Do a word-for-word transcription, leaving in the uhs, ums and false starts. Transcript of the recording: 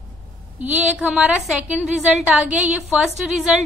ये एक हमारा सेकंड रिजल्ट आ गया, ये फर्स्ट रिजल्ट।